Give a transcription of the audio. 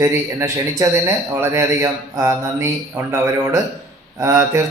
ശരി, എന്നെ ക്ഷണിച്ചതിന് വളരെയധികം നന്ദി ഉണ്ട് അവരോട്.